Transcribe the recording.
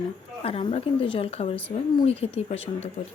আর আমরা কিন্তু জলখাবারের সময় মুড়ি খেতেই পছন্দ করি।